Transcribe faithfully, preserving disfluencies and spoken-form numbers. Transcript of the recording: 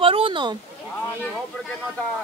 Por uno. Ah, no, porque no está.